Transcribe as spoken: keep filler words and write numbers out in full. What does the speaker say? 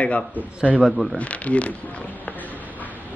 आएगा आपको। सही बात बोल रहे हैं। ये देखिए सर।